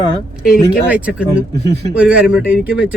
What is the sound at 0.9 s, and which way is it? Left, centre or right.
Speech, centre.